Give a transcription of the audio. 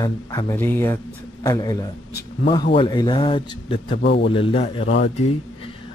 عملية العلاج. ما هو العلاج للتبول اللا إرادي؟